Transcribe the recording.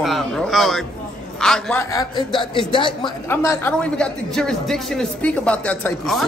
Bro. Oh, like, why is that? I don't even got the jurisdiction to speak about that type of shit.